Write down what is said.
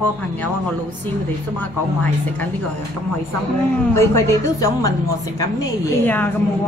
我朋友啊，我老師佢哋都嘛講我係食緊呢個金海參，佢哋都想問我食緊咩嘢。哎呀，咁好。